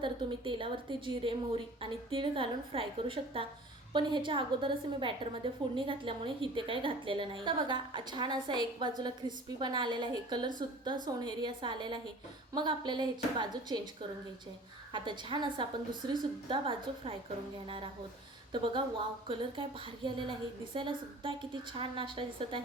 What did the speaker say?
तर तुम्ही तेलावरती जिरे, मोहरी आणि तीळ घालून फ्राय करू शकता, पण ह्याच्या अगोदरच मी बॅटरमध्ये फोडणी घातल्यामुळे इथे काही घातलेलं नाही. तर बघा, छान असा एक बाजूला क्रिस्पीपणा आलेला आहे, कलरसुद्धा सोनेरी असा आलेला आहे. मग आपल्याला ह्याची बाजू चेंज करून घ्यायची आहे. आता छान असं आपण दुसरीसुद्धा बाजू फ्राय करून घेणार आहोत. तर बघा, वाव, कलर काय भारी आलेला आहे, दिसायला सुद्धा किती छान नाश्ता दिसत आहे.